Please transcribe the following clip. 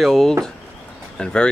Old and very